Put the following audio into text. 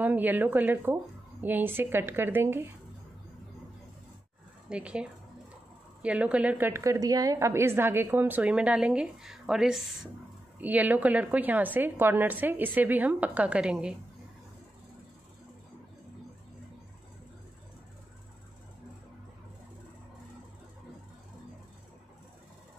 हम yellow colour को यहीं से कट कर देंगे। देखिए yellow colour cut कर दिया है। अब इस धागे को हम सुई में डालेंगे और इस येलो कलर को यहाँ से कॉर्नर से इसे भी हम पक्का करेंगे।